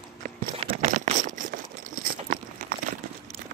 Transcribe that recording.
(no speech)